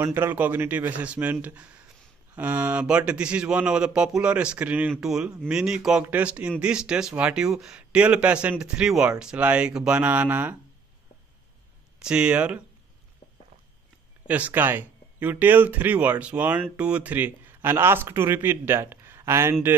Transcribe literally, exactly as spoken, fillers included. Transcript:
Montreal Cognitive Assessment. Uh, but this is one of the popular screening tool, mini cog test. In this test, what you tell patient three words like banana, chair, sky. You tell three words, one, two, three, and ask to repeat that. And